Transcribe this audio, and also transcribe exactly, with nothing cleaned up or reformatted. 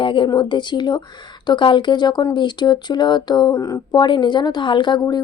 ব্যাগের মধ্যে ছিল। তো কালকে যখন বৃষ্টি হচ্ছিলো তো পড়েনি জানো তো, হালকা গুঁড়ি।